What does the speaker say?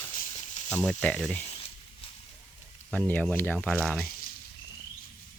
เอามือแตะดูดิ มันเหนียวเหมือนยางพาราไหม